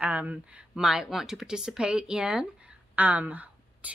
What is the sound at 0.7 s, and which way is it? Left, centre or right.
Speech, centre.